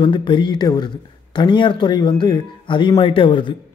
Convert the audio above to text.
வந்து பெருகிட்டே வருது. தனியார் துறை வந்து அதிகமாகிட்டே வருது.